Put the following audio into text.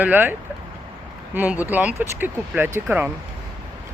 Уявляєте? Мабуть, лампочки куплять і кран.